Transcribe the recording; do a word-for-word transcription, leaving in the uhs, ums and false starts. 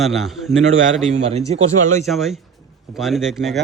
പറഞ്ഞാ നിന്നോട് വേറെ ടീമും പറഞ്ഞു, ഇജ്ജ് കുറച്ച് വെള്ളം ഒഴിച്ചാൽ പോയി പാനി തേക്കിനേക്ക.